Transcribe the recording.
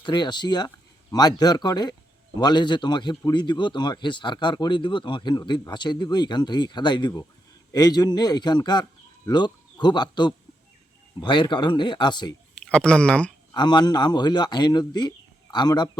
রাত্রে আসিয়া মারধর করে, বলে যে তোমাকে পুড়ি দিব, তোমাকে সরকার করে দিব, তোমাকে নদীত ভাসাই দিব, এখান থেকে খেদাই দিব। এই জন্যে এখানকার লোক খুব ভয়ের কারণে আসে। আপনার নাম? আমার নাম হইল আইনুদ্দিন। আমরা।